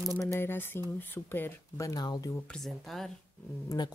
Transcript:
Uma maneira assim super banal de o apresentar na